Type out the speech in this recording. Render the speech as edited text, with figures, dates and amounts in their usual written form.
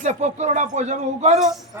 పొక్కరుడా Poshamma ఊకోను.